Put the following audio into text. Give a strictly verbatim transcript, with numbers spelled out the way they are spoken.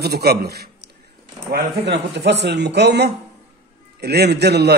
Photocoupler. وعلى فكرة أنا كنت فاصل المقاومة اللي هي مديها لل light.